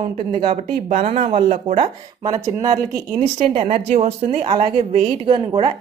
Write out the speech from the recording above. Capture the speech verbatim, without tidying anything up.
ఉంటుంది కాబట్టి ఈ బనానా వల్ల కూడా మన చిన్నారులకి ఇన్స్టెంట్ ఎనర్జీ వస్తుంది. అలాగే వెయిట్ గెయిన్ కూడా.